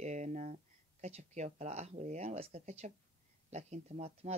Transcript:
Ketchupkii oo kale ah weeyaan, waa iska ketchup laakiin tamaad.